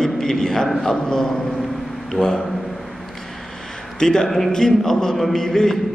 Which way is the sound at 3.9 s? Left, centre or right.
Centre.